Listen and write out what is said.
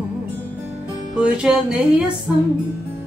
陪着你一生。